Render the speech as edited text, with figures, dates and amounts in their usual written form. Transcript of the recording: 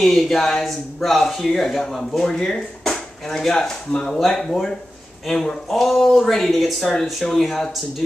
Hey guys, Rob here. I got my board here, and I got my whiteboard, and we're all ready to get started showing you how to do